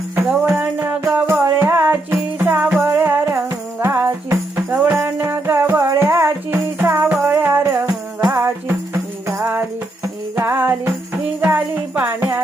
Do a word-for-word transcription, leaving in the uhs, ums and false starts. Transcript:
गवळण गवळ्याची सावळ्या रंगाची, गवळण गवळ्याची सावळ्या रंगाची, निघाली निघाली निघाली पाण्या.